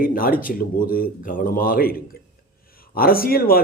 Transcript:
நாடி செல்லும் போது கவனமாக இருங்கள். அரசியல்வாதிகள்.